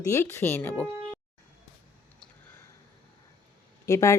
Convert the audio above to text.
দিয়ে খেয়ে নেব। এবার।